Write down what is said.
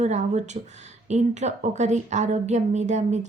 రావచ్చు. ఇంట్లో ఒకరి ఆరోగ్యం మీద మీ.